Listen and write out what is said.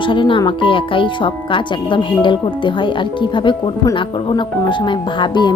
সংসারে না আমাকে একাই সব কাজ একদম হ্যান্ডেল করতে হয়, আর কিভাবে করব না করব না কোনো সময় ভাবি।